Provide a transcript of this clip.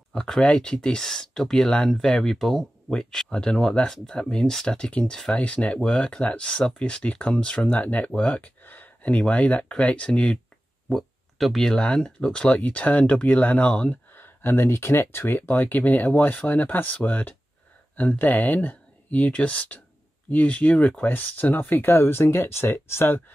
I created this WLAN variable, which I don't know what that means, static interface network. That's obviously comes from that network. Anyway, that creates a new WLAN. Looks like you turn WLAN on and then you connect to it by giving it a Wi-Fi and a password. And then you just use uRequests and off it goes and gets it. So